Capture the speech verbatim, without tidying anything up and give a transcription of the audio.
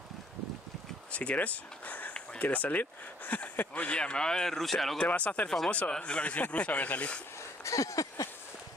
Si quieres. ¿Quieres salir? Oye, me va a ver Rusia, loco. Te vas a hacer famoso. De la visión rusa voy a salir.